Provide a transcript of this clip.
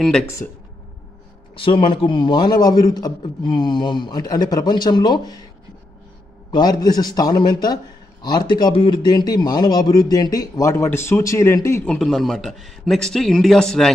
Index. So మనకు మానవ అభివృద్ధి అంటే ప్రపంచంలో భారతదేశ స్థానం ఎంత, ఆర్థిక అభివృద్ధి ఏంటి, మానవ అభివృద్ధి ఏంటి, వాటి వాటి సూచీలు ఏంటి ఉంటుందన్నమాట. Next India's rank.